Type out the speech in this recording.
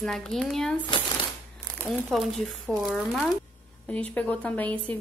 Bisnaguinhas, um pão de forma. A gente pegou também esse